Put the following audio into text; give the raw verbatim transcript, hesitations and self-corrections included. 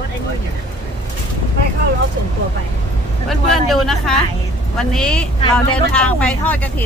ไปเข้ารถส่วนตัวไป เพื่อนๆดูนะคะ วันนี้เราเดินทางไปทอดกฐิน